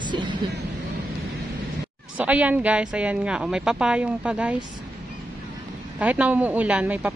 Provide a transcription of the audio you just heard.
So ayan guys, ayan nga. Oh, may papayong pa guys. Kahit na umuulan, may